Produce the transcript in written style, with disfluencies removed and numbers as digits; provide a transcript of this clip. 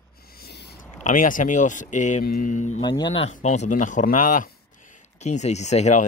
Amigas y amigos, mañana vamos a tener una jornada 15-16 grados.